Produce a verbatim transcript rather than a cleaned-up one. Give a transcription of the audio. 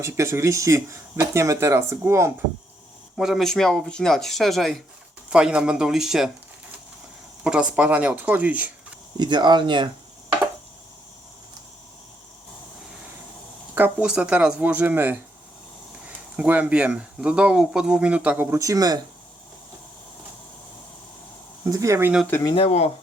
Się pierwszych liści. Wytniemy teraz głąb. Możemy śmiało wycinać szerzej. Fajnie nam będą liście podczas sparzania odchodzić. Idealnie. Kapustę teraz włożymy głębiem do dołu. Po dwóch minutach obrócimy. Dwie minuty minęło.